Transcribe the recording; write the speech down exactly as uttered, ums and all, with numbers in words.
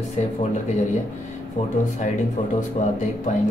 Save folder के ज़रिए photos, hiding photos को आप देख पाएंगे।